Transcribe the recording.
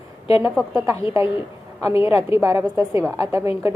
ज्यांना फक्त काही ताई आम्ही रात्री 12 वाजता सेवा. आता व्यंकट.